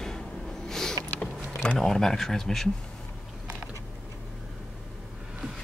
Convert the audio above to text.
Again, automatic transmission.